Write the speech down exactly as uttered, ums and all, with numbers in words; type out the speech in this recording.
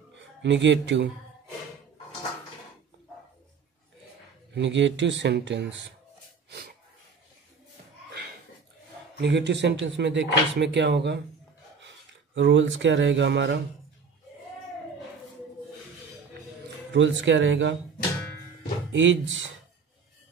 Negative negative sentence. Negative sentence में देखिए इसमें क्या होगा, रूल्स क्या रहेगा हमारा, रूल्स क्या रहेगा, इज।